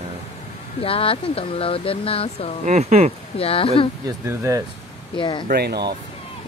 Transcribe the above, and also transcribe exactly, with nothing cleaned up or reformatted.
Yeah, I think I'm loaded now, so yeah. Well, just do this. Yeah. Brain off.